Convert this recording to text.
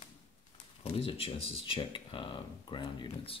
Well, these are this is Czech ground units.